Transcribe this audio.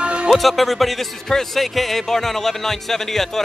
What's up, everybody? This is Chris, aka Bar 911 970. I thought